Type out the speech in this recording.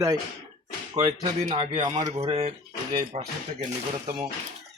কয়েকটা দিন আগে আমার ঘরের যে পাশে থেকে নিকটতম।